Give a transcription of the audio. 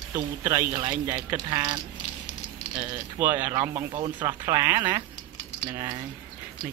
ទូត្រីកន្លែងដែលគិតថាធ្វើឲ្យអារម្មណ៍បងប្អូនស្រស់ថ្លាណាហ្នឹងហើយ។